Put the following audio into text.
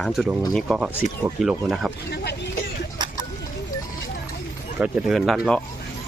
การธุดงค์วันนี้ก็10กว่ากิโลนะครับ ก็จะเดินลัดเลาะ